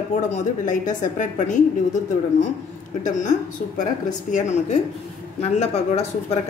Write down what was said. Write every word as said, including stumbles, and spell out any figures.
போடும் போது இப்படி லைட்டாக செப்பரேட் பண்ணி இப்படி உதிர்த்து விடணும். விட்டோம்னா சூப்பராக கிறிஸ்பியாக நமக்கு நல்ல பகோடா சூப்பராக.